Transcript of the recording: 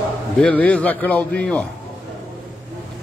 Beleza, Claudinho.